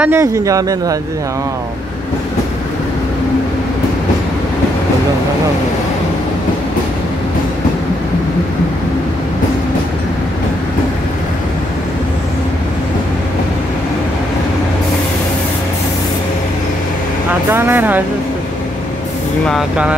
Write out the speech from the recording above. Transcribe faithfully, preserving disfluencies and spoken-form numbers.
三线行桥那边才是条哦。啊，刚刚那台是十一吗？刚才。